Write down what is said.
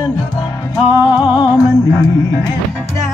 Harmony.